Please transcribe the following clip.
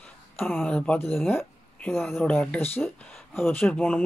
அதை பார்த்துக்கோங்க. இதுதான் அதோட அட்ரஸ்ஸு. வெப்சைட் போனோம்னா.